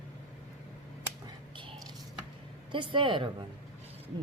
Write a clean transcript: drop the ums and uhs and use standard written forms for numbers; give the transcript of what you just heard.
이렇게 됐어요, 여러분.